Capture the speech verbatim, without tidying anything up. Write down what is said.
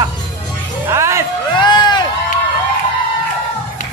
Nice!